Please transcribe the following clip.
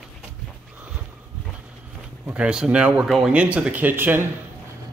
Okay, so now we're going into the kitchen.